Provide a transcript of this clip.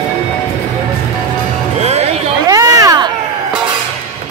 Yeah!